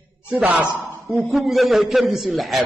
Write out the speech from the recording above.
Sidaas uu ku mudan yahay keligiis in la caabudo.